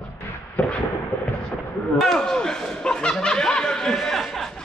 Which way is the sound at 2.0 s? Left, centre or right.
Centre.